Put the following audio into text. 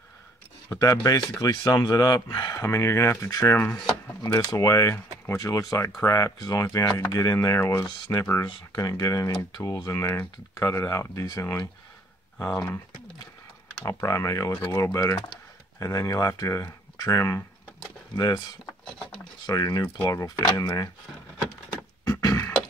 But that basically sums it up. I mean, you're gonna have to trim this away, which it looks like crap because the only thing I could get in there was snippers. I couldn't get any tools in there to cut it out decently. I'll probably make it look a little better. And then you'll have to trim this so your new plug will fit in there.